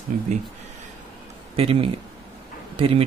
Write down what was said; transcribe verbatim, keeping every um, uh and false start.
B. Perimi perimeter.